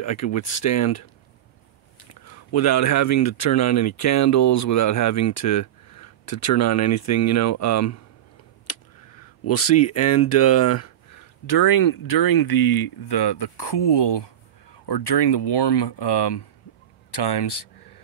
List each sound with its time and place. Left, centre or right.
0.0 s speech: left
9.4 s speech: left